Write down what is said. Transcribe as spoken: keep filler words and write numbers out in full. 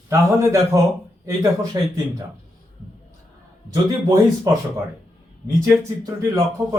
তাহলে দেখো, এই দেখো সেই তিনটা। যদি বহিঃস্পর্শ করে, নিচের চিত্রটি লক্ষ্য।